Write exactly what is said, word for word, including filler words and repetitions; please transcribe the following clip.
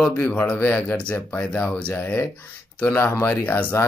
भी भड़वे अगर जब पैदा हो जाए तो ना हमारी अजान।